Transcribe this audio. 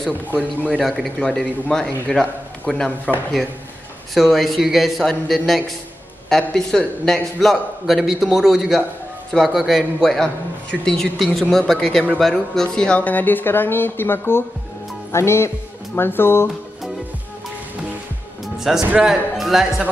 So pukul 5 dah kena keluar dari rumah and gerak pukul 6 from here. So I see you guys on the next episode, next vlog. Gonna be tomorrow juga. Sebab aku akan buat shooting-shooting semua pakai kamera baru. We'll see how. Yang ada sekarang ni team aku, Anip, Manso. Subscribe, like,